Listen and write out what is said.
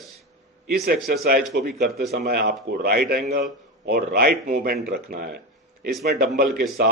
इस एक्सरसाइज को भी करते समय आपको राइट एंगल और राइट मूवमेंट रखना है। इसमें डंबल के साथ।